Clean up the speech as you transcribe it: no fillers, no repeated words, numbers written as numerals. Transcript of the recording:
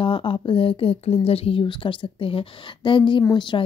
आप क्लिनजर ही यूज़ कर सकते हैं। Then जी।